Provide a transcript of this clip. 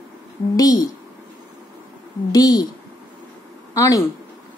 D, ઢી, અણી.